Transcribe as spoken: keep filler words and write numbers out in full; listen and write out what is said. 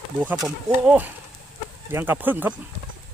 ดูครับผม โอ้โอ้ ยังกับพึ่งครับ